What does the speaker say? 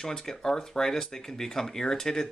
Joints get arthritis, they can become irritated.